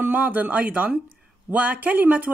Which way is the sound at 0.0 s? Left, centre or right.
Right.